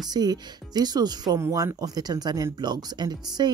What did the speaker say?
See, this was from one of the Tanzanian blogs, and it says